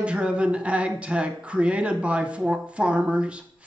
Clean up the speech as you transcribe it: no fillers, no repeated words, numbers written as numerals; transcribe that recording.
Driven ag tech created by farmers.